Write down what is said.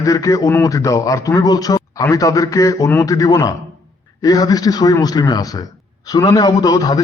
এদেরকে অনুমতি দাও, আর তুমি বলছো আমি তাদেরকে অনুমতি দিব না। এই হাদিসটি সহিহ মুসলিমে আছে। সুনানে আবু দাউদ হাদিস।